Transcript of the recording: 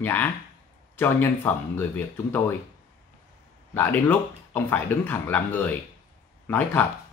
Nhã cho nhân phẩm người Việt chúng tôi. Đã đến lúc ông phải đứng thẳng làm người, nói thật.